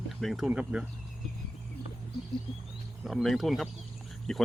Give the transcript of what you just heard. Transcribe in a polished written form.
เล็งทุ่นครับเดี๋ยว นอนเล็งทุ่นครับ อีกคน